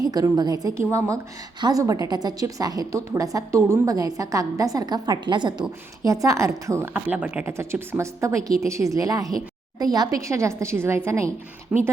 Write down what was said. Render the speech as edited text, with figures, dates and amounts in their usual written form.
हे करून बघायचं किंवा मग हा जो बटाट्याचा चिप्स आहे तो थोडासा तोडून बघायचा, कागदासारखा फाटला जातो, याचा अर्थ आपला बटाट्याचा चिप्स मस्तपैकी इथे शिजलेला आहे. तर यापेक्षा जास्त शिजवायचा नाही. मी तर.